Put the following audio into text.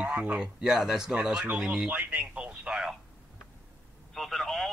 Cool. Yeah, that's really It's like almost neat. Lightning bolt style. So it's an all.